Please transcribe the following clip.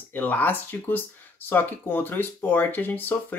Elásticos, só que contra o Sport a gente sofreu.